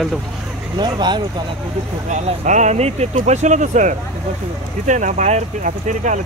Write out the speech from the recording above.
नर बाहेर होता ना, तो दुखतो आला. हा, नाही, ते तो बसेल होता सर. तो बसून होता. तिथे ना बाहेर. आता तरी काय आलं.